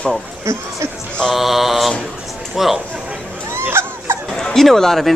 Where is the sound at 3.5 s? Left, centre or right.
Right.